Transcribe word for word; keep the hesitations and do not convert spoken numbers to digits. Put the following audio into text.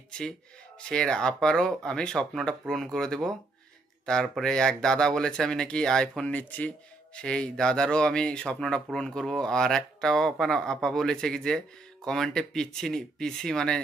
নিচ্ছি, সে আপারও আমি স্বপ্নটা পূরণ করে দেব। তারপরে এক দাদা বলেছে আমি নাকি আইফোন নিচ্ছি, সেই দাদারও আমি স্বপ্নটা পূরণ করব। আর একটাও আপা আপা বলেছে কি যে কমেন্টে পিচ্ছি পিসি মানে।